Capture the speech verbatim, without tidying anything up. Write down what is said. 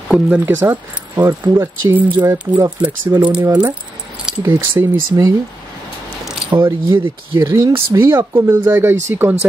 कुंदन के साथ, और पूरा चेन जो है पूरा फ्लेक्सिबल होने वाला है, ठीक है, एक सेम इसमें ही। और ये देखिए रिंग्स भी आपको मिल जाएगा इसी कॉन्सेप्ट।